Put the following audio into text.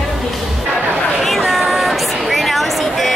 Hey loves! We're now seated.